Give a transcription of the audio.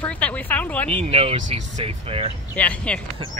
Proof that we found one. He knows he's safe there. Yeah, here.